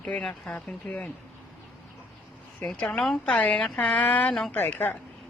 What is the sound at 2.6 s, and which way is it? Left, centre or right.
A woman's voice, centre.